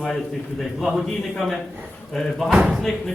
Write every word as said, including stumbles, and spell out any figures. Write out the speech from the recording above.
Цих людей благодійниками. Е, Багато з них не